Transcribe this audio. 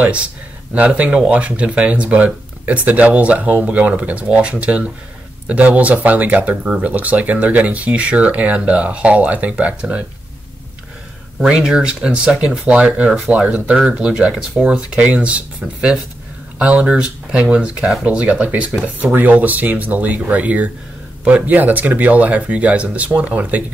Place. Not a thing to Washington fans, but it's the Devils at home going up against Washington. The Devils have finally got their groove, it looks like, and they're getting Hischier and Hall, I think, back tonight. Rangers in second, Flyers in third, Blue Jackets fourth, Canes in fifth, Islanders, Penguins, Capitals. You got like basically the three oldest teams in the league right here. But yeah, that's going to be all I have for you guys in this one. I want to thank you.